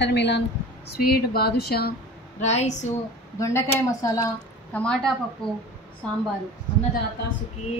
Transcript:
Melon, sweet badusha, rice, దొండకాయ మసాలా, టమాటా పప్పు, సాంబారు. అన్నదాత సుఖీ.